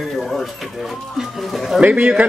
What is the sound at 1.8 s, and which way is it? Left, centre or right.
Speech, right.